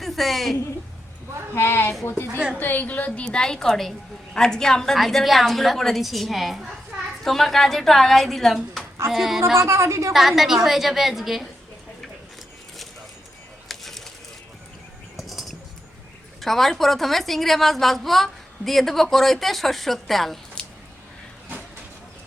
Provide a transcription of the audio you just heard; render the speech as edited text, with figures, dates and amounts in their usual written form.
হ্যাঁ, প্রতিদিন তো এগুলো দিদাই করে। আজকে আমরা দিদার কাজগুলো করে দিচ্ছি। হ্যাঁ, তোমার কাজ একটু আগাই দিলাম। হ্যাঁ, তাড়াতাড়ি হয়ে যাবে আজকে। সবার প্রথমে চিংড়ি মাছ ভাজবো, দিয়ে দেবো কড়াইতে সরষের তেল।